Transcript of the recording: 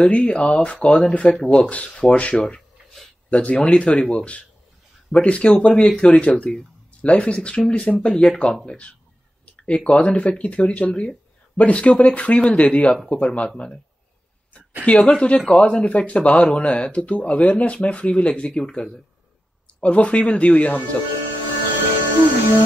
Theory of cause and effect works for sure, that's the only theory works. But इसके ऊपर भी एक theory चलती है, life is extremely simple yet complex. एक cause and effect की थ्योरी चल रही है, बट इसके ऊपर एक free will they दी आपको परमात्मा ने कि अगर तुझे cause and effect से बाहर होना है तो तू अवेयरनेस में free will execute कर दे, और वो free will दी हुई है हम सबको।